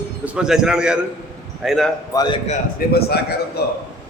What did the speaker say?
కృష్ణ సత్యనారాయణ గారు అయినా వారి యొక్క శ్రీమతి సహకారంతో.